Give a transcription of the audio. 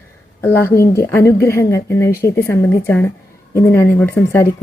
അള്ളാഹുവിന്റെ അനുഗ്രഹങ്ങൾ എന്ന വിഷയത്തെ സംബന്ധിച്ചാണ് ഇന്ന് ഞാൻ നിങ്ങളോട് സംസാരിക്കുന്നത്.